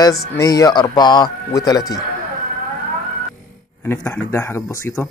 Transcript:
134. هنفتح نديها حاجات بسيطة.